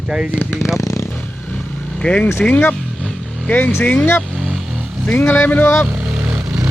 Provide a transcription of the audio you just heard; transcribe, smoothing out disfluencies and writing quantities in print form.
ใจจริงๆครับ เก่งสิงครับ เก่งสิงครับ สิงอะไรไม่รู้ครับ